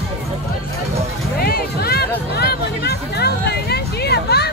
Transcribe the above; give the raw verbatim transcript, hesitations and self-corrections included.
Ei, vamos, vamos, animação, velho, energia, vamos!